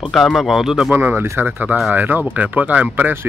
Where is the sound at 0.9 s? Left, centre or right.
Right.